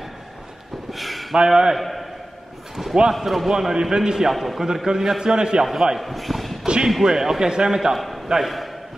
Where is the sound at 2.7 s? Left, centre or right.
Centre.